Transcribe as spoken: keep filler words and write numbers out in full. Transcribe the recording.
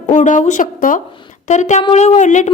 ओढावू शकतं. तर त्यामुळे व्हायलेट.